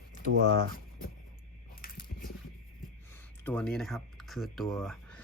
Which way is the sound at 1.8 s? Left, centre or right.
Left.